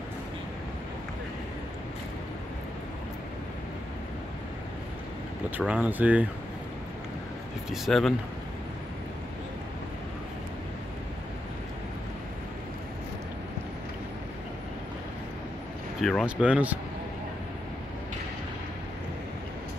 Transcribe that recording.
Couple of Toranas here, 57. A few rice burners.